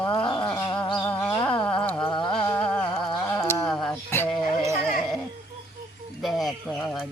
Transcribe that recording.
দেখো।